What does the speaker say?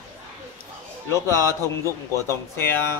Lốp thông dụng của dòng xe.